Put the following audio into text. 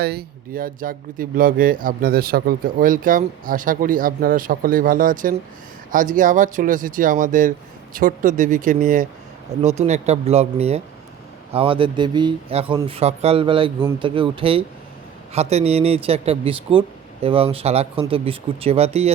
High, Riaz Jagriti ব্লগে আপনাদের সকলকে welcome. আশা করি আপনারা সকলেই ভালো আছেন। আজকে আবার চলে এসেছি আমাদের ছোট্ট দেবীকে নিয়ে নতুন একটা ব্লগ নিয়ে। আমাদের দেবী এখন সকালবেলায় ঘুম থেকে উঠেই হাতে নিয়ে নিয়েছে একটা বিস্কুট এবং সারাক্ষণ তো বিস্কুট চেবাতেই।